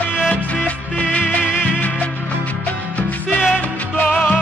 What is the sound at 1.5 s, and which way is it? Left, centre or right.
Music, left.